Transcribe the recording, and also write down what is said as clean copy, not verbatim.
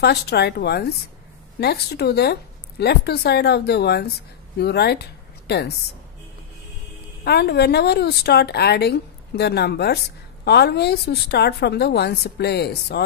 First write ones. Next to the left side of the ones you write tens. And whenever you start adding the numbers, always you start from the ones place.